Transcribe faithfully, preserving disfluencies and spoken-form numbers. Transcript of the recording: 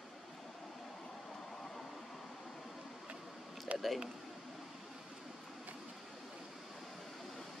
តែដី។